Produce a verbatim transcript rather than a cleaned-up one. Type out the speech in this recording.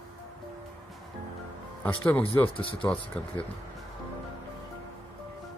А что я мог сделать в той ситуации конкретно?